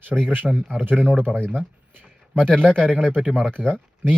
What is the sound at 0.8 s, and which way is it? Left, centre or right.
Speech, right.